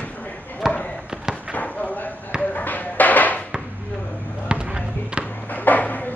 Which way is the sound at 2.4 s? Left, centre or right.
Left.